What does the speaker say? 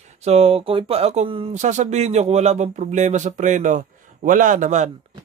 So, kung sasabihin nyo kung wala bang problema sa preno, wala naman.